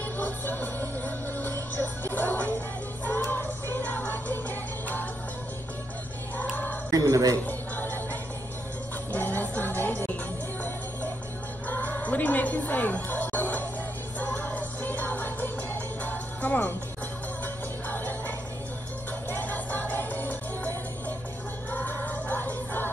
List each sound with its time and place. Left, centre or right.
0.2 s music: left
6.5 s a sound: left
6.9 s a man's voice: right
7.4 s music: left
11.6 s music: centre
17.8 s music: left